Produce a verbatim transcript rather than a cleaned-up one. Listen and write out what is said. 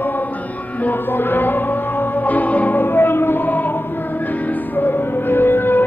Más allá de lo que hice.